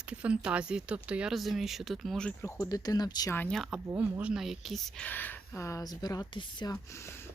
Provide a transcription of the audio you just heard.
Фантазії. Тобто я розумію, що тут можуть проходити навчання або можна якісь збиратися.